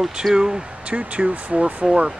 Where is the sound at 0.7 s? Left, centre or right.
Right.